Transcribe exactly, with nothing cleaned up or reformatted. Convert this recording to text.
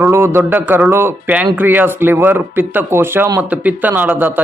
ದೊಡ್ಡ ಕರುಳು, pancreas, liver, ಪಿತ್ತಕೋಶ ಮತ್ತು ಪಿತ್ತನಾಳದ.